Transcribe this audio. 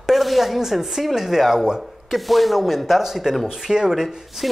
Pérdidas insensibles de agua, que pueden aumentar si tenemos fiebre, si